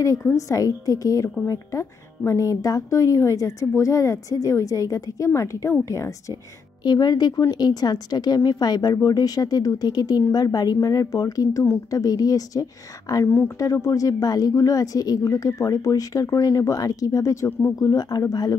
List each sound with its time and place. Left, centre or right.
0.0 s a woman's voice: left
6.8 s a woman's voice: left
13.2 s speech: left
13.6 s a woman's voice: left
17.7 s a woman's voice: left